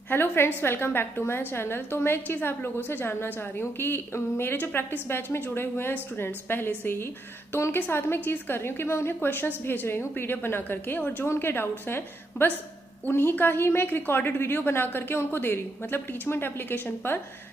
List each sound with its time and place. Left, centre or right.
0.1 s a woman's voice: left